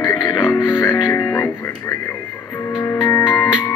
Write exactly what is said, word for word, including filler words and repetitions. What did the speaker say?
Pick it up, fetch it, Rover, and bring it over.